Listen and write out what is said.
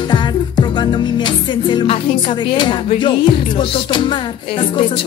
Haz hincapié en abrir el pecho.